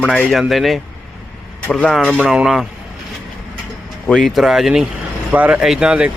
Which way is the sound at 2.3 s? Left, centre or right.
Centre.